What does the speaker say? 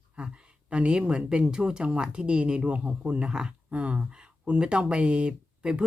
ค่ะ ตอนนี้เหมือนเป็นช่วงจังหวะที่ดีในดวงของคุณนะคะ คุณไม่ต้องไปพึ่ง